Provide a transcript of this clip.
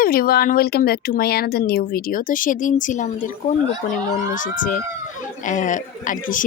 Everyone, welcome back to my another new video. তো সেদিন ছিল আমাদের কোন গোপনে মন মিশেছে আর কি।